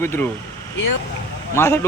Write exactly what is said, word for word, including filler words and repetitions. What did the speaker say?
કૂતરું માથે.